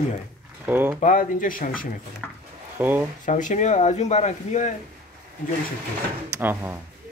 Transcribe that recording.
میای. خب. بعد اینجا شمشه می‌خوره. خب. شمشه میای از اون برن که میای اینجا می‌شه. آها.